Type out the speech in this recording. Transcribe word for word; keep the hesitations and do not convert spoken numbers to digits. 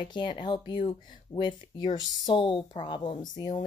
I can't help you with your soul problems. The only